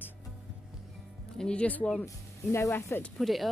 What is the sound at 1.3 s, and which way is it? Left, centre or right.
Speech, centre.